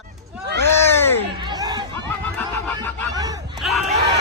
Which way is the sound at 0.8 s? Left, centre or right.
Centre.